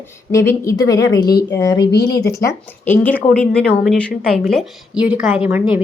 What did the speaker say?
നെവിൻ ഇതുവരെ റിവീൽ ചെയ്തിട്ടില്ല. എങ്കിൽ കൂടി ഇന്ന് നോമിനേഷൻ ടൈമിൽ ഈ ഒരു കാര്യമാണ് നെവിൻ.